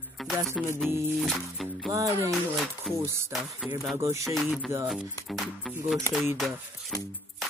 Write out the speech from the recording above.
Got some of these, a lot of like cool stuff here, but I'll go show you the.